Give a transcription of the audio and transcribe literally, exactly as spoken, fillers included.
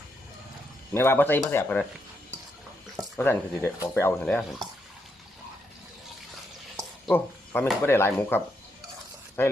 แม่ว่าบ่ใส่บ่แซ่บก็ได้ บ่ซั่นคือสิได้ออกไปเอาซั่นแหล้ว โอ้ความมันสิบ่ได้หลายหมูครับ